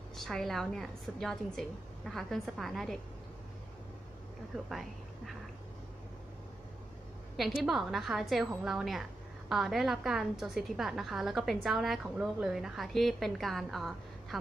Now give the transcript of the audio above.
ใช้แล้วเนี่ยสุดยอดจริงๆนะคะ เครื่องสปาหน้าเด็ก ก็ถูไปนะคะ อย่างที่บอกนะคะเจลของเราเนี่ย ได้รับการจดสิทธิบัตรนะคะ แล้วก็เป็นเจ้าแรกของโลกเลยนะคะ ที่เป็นการทำ